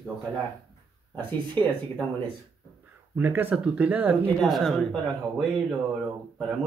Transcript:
Ojalá así sea, así que estamos en eso. Una casa tutelada aquí en Cushamen. Son para los abuelos, para